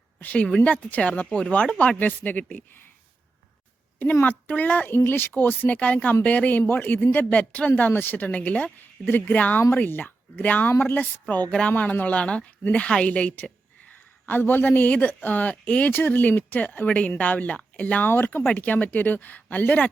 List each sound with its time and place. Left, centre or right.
0.2 s a woman's voice: left
4.0 s a woman's voice: left
7.8 s a woman's voice: left
11.0 s a woman's voice: left
15.9 s a woman's voice: left